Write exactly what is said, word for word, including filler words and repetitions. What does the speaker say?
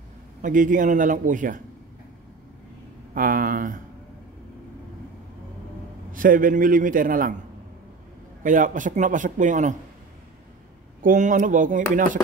Magiging ano na lang po siya. Ah, seven millimeter na lang. Kaya pasok na pasok po yung ano. Kung ano ba, kung ipinasok